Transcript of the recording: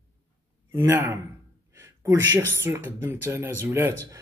نعم، كل شيء خصو يقدم تنازلات.